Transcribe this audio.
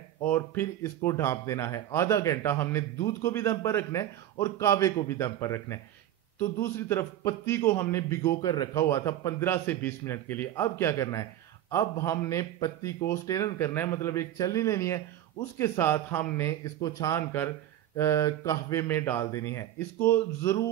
और फिर इसको ढांप देना है। आधा घंटा हमने दूध को भी दम पर रखना है और कावे को भी दम पर रखना है। तो दूसरी तरफ पत्ती को हमने भिगो कर रखा हुआ था 15 से 20 मिनट के लिए। अब क्या करना है, अब हमने पत्ती को स्टेनर करना है, मतलब एक छलनी लेनी है, उसके साथ हमने इसको छान कर कहवे में डाल देनी है। इसको जरूर।